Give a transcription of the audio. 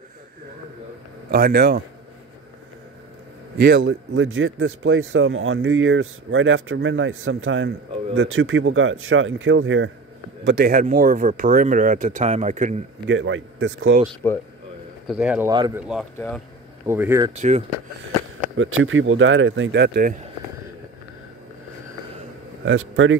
I know. Yeah, legit, this place on New Year's, right after midnight sometime, Oh, really? The two people got shot and killed here. But they had more of a perimeter at the time. I couldn't get like this close, but because they had a lot of it locked down over here too. But two people died, I think, that day. That's pretty.